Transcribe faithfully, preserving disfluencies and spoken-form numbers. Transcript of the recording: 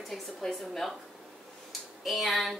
It takes the place of milk. And